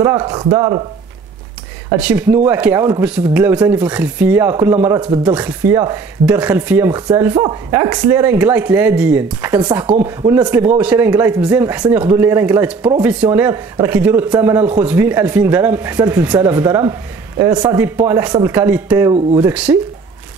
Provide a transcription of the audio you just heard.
الأزرق، الخضر، هادشي متنوع كيعاونك باش تبدل عاوتاني في الخلفية، كل مرة تبدل الخلفية، دير خلفية مختلفة، عكس les ring lights العاديين. كنصحكم والناس اللي بغاو شي ring light مزيان أحسن ياخذوا les ring lights professionnels، راه كيديروا الثمن الخوت بين 2000 درهم حتى ل 3000 درهم، ça dépend على حسب ال qualité وداك الشيء.